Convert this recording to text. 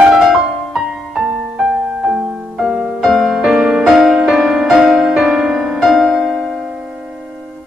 (no speech)